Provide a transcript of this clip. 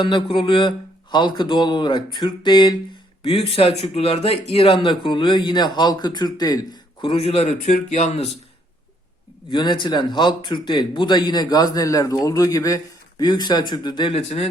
Kuruluyor. Halkı doğal olarak Türk değil. Büyük Selçuklular da İran'da kuruluyor. Yine halkı Türk değil. Kurucuları Türk, yalnız yönetilen halk Türk değil. Bu da yine Gaznelilerde olduğu gibi Büyük Selçuklu Devleti'nin